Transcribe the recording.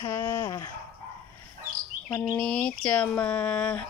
ค่ะ วันนี้จะมา